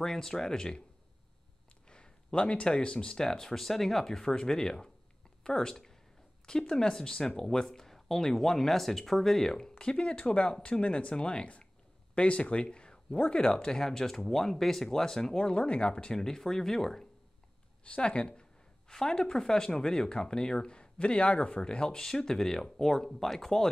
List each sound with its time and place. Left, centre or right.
0.0 s speech: centre
1.9 s speech: left
15.4 s speech: left
16.2 s speech: centre
17.8 s a sound: left
18.9 s speech: centre